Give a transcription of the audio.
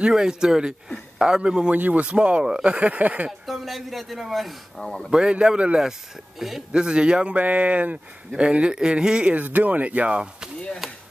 You ain't 30. I remember when you were smaller. But nevertheless, this is a young man, and he is doing it, y'all. Yeah.